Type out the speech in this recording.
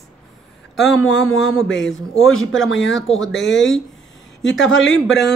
Amo, amo, amo mesmo. Hoje pela manhã acordei e estava lembrando.